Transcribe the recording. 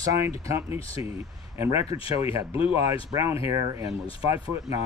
Assigned to Company C, and records show he had blue eyes, brown hair, and was 5'9".